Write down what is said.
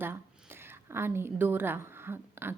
आणि दोरा हा.